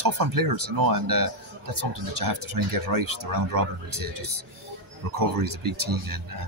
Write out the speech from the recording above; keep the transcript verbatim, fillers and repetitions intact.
Tough on players, you know, and uh, that's something that you have to try and get right. The round robin, we'll say, just recovery is a big thing, and, and.